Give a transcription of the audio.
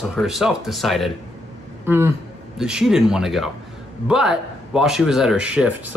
Herself decided that she didn't want to go. But while she was at her shift,